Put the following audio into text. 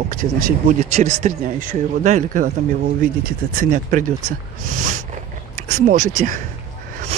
Значит, будет через 3 дня еще его, да, или когда там его увидите, это ценять придется. Сможете.